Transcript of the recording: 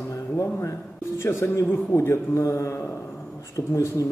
Главное, сейчас они выходят на, чтобы мы с ними.